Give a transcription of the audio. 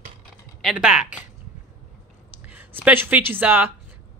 And the back. Special features are